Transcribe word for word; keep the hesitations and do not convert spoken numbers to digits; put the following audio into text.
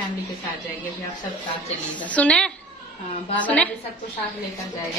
Family के साथ जाएगी, अभी आप सब साथ चलिएगा। सुने? हाँ, बाबा सुने? सबको साथ लेकर जाएगा।